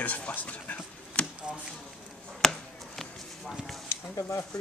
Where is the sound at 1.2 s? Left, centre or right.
Left.